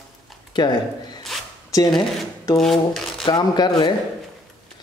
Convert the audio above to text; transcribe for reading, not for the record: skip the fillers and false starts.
क्या है, चेन है, तो काम कर रहे।